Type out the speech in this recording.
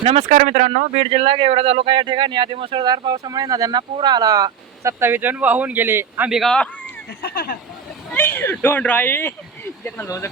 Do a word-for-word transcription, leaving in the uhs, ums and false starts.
नमस्कार मित्रांनो, बीड जिल्हा गेवरा तालुका या ठिकाणी अतिमुसळधार पावसामुळे नद्यांना पूर आला. सत्तावीस जण वाहून गेले. आंबेगाव, डोंडराई.